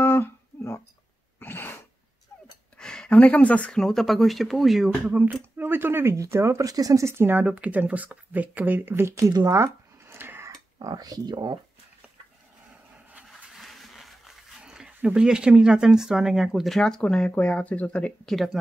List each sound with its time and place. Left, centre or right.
0.0 s a sound: left
1.4 s sneeze: left
2.8 s speech: centre
3.8 s speech: centre
5.0 s speech: centre; by 7.1 s right
7.1 s speech: right
9.5 s a sound: right
10.8 s speech: right
13.3 s a sound: centre
17.0 s speech: centre
18.3 s speech: centre